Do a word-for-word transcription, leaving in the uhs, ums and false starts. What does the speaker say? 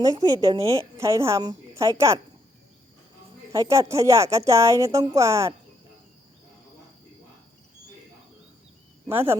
นึกผิดเดี๋ยวนี้ ใครทำใครกัด ใครกัดขยะกระจายเนี่ยต้องกวาด มาสำ